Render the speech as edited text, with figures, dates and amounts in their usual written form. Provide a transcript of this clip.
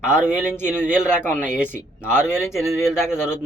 6,000 నుంచి 8,000 దాకా ఉన్నాయి ఏసీ. 6,000 నుంచి 8,000 దాకా జరుగుతుంది.